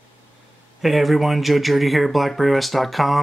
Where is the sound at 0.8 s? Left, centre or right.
Centre.